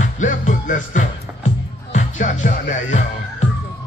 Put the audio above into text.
Left foot, left stump. Cha-cha now, y'all.